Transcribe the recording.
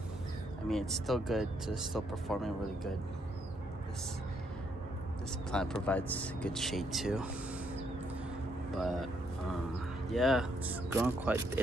I mean, it's still good. It's still performing really good. This plant provides good shade too. But yeah, it's grown quite.